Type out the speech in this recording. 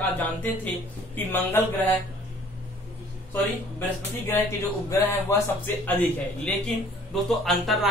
आप जानते थे कि मंगल ग्रह, सॉरी बृहस्पति ग्रह के जो उपग्रह है वह सबसे अधिक है, लेकिन दोस्तों